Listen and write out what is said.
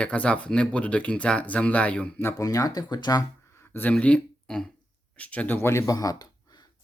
Я казав, не буду до кінця землею наповняти, хоча землі ще доволі багато.